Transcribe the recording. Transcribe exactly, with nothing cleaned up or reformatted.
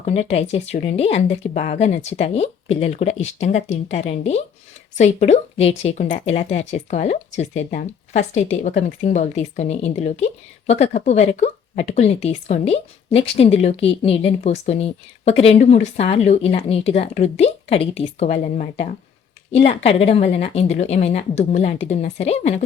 తప్పకుండా ట్రై చేసి చూడండి, అందరికీ బాగా నచ్చుతాయి, పిల్లలు కూడా ఇష్టంగా తింటారండి. సో ఇప్పుడు లేట్ చేయకుండా ఎలా తయారు చేసుకోవాలో చూసేద్దాం. ఫస్ట్ అయితే ఒక మిక్సింగ్ బౌల్ తీసుకొని ఇందులోకి ఒక కప్పు వరకు అటుకుల్ని తీసుకోండి. నెక్స్ట్ ఇందులోకి నీళ్ళని పోసుకొని ఒక రెండు మూడు సార్లు ఇలా నీట్గా రుద్ది కడిగి తీసుకోవాలన్నమాట. ఇలా కడగడం వలన ఇందులో ఏమైనా దుమ్ము లాంటిది ఉన్నా సరే మనకు